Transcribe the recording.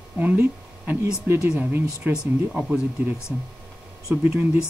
only, and each plate is having stress in the opposite direction. So between this